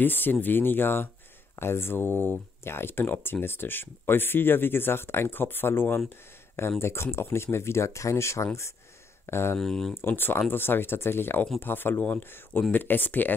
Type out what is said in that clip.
Bisschen weniger. Also, ja, ich bin optimistisch. Euphyllia, wie gesagt, ein Kopf verloren. Der kommt auch nicht mehr wieder, keine Chance. Und zu Andres habe ich tatsächlich auch ein paar verloren. Und mit SPS.